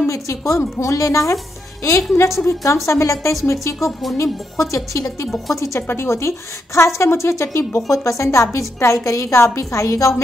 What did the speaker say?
मिर्ची को भून लेना है। 1 मिनट से भी कम समय लगता है इस मिर्ची को भूनने, बहुत ही अच्छी लगती है, बहुत ही चटपटी होती है। खासकर मुझे ये चटनी बहुत पसंद है, आप भी ट्राई करिएगा, आप भी खाइएगा।